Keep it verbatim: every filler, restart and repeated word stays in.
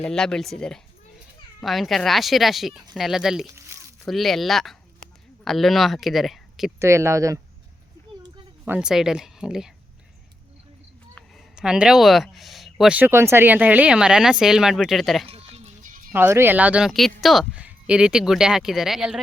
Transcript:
ಎಲ್ಲ ಬೆಳೆಸಿದ್ದಾರೆ ಮಾವಿನಕಾಯಿ ರಾಶಿ ರಾಶಿ ನೆಲದಲ್ಲಿ ಫುಲ್ ಎಲ್ಲ. ಅಲ್ಲೂ ಹಾಕಿದ್ದಾರೆ ಕಿತ್ತು ಎಲ್ಲದನ್ನು ಒಂದು ಸೈಡಲ್ಲಿ ಇಲ್ಲಿ. ಅಂದರೆ ವರ್ಷಕ್ಕೊಂದ್ಸರಿ ಅಂತ ಹೇಳಿ ಮರನ ಸೇಲ್ ಮಾಡಿಬಿಟ್ಟಿರ್ತಾರೆ ಅವರು. ಎಲ್ಲದನ್ನು ಕಿತ್ತು ಈ ರೀತಿ ಗುಡ್ಡೆ ಹಾಕಿದ್ದಾರೆ. ಎಲ್ಲರೂ.